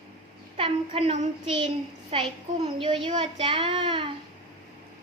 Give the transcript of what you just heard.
ตำขนมจีนใส่กุ้งยั่วๆ จ้า